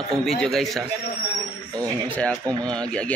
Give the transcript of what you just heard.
Akong video, guys, ha. O unsa akong mga giagi.